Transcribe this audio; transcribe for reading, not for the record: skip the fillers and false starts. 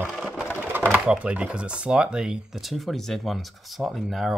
Properly, because it's slightly, the 240Z one is slightly narrower.